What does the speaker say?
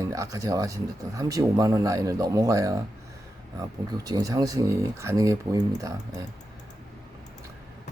아까 제가 말씀드렸던 35만원 라인을 넘어가야 본격적인 상승이 가능해 보입니다. 예.